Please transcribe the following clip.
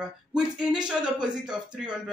with initial deposit of 300.